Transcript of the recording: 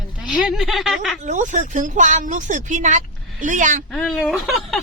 เต้น รู้สึกถึงความรู้สึกพี่นัทหรือยัง รู้